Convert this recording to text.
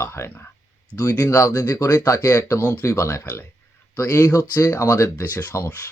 হয় না। 2 দিন রাজনীতি করেই তাকে একটা মন্ত্রী বানায় ফেলে। তো এই হচ্ছে আমাদের দেশের সমস্যা।